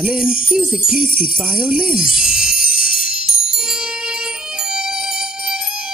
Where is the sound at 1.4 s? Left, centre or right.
Right.